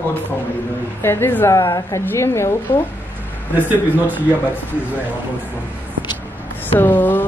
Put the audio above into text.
Out from, by the way. Yeah, this is our kagym ya huku. The step is not here, but it is where I work out from. So.